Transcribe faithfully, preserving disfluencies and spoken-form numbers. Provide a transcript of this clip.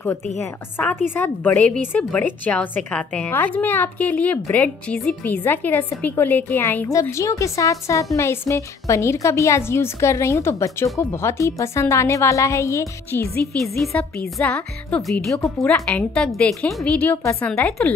होती है और साथ ही साथ बड़े भी इसे बड़े चाव से खाते हैं। आज मैं आपके लिए ब्रेड चीज़ी पिज़्ज़ा की रेसिपी को लेके आई हूँ। सब्जियों के साथ साथ मैं इसमें पनीर का भी आज यूज़ कर रही हूँ, तो बच्चों को बहुत ही पसंद आने वाला है ये चीज़ी फिजी सा पिज़्ज़ा। तो वीडियो को पूरा एंड तक देखें, वीडियो पसंद आए तो।